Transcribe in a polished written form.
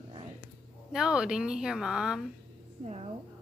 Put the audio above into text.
Right. No, didn't you hear Mom? No.